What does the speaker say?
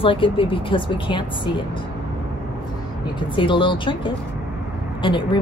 Like it because we can't see it. You can see the little trinket, and it